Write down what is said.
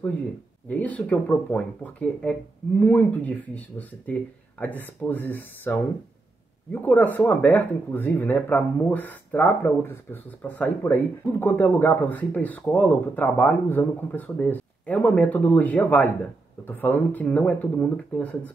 Por dia. E é isso que eu proponho, porque é muito difícil você ter a disposição e o coração aberto, inclusive, né, para mostrar para outras pessoas, para sair por aí, tudo quanto é lugar, para você ir para a escola ou para o trabalho usando um compressor desse. É uma metodologia válida. Eu tô falando que não é todo mundo que tem essa disposição.